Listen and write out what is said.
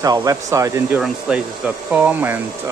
Our website endurancelasers.com and